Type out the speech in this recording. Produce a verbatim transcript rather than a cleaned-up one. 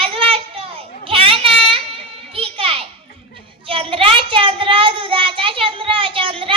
वाटतोय. घ्या ना. ठीक आहे. चंद्रा चंद्र दुधाचा चंद्र, चंद्र.